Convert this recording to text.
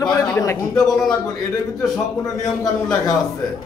বলে দিবেন নাকি? ফোন বলা লাগবে, এটার ভিতরে সম্পূর্ণ নিয়ম কানুন লেখা আছে।